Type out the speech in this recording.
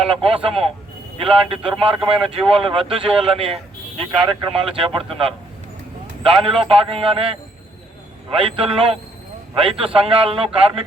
వాళ్ళ కోసము ఇలాంటి దుర్మార్గమైన జీవోలను రద్దు చేయాలని ఈ కార్యక్రమాలు చేపడుతున్నారు. దానిలో భాగంగానే రైతులను, రైతు సంఘాలను, కార్మిక